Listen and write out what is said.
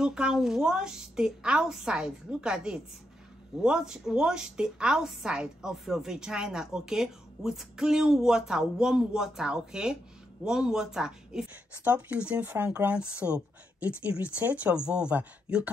You can wash the outside. Look at it. Wash the outside of your vagina, okay, with clean water, warm water, okay, warm water. If stop using fragrant soap, it irritates your vulva. You can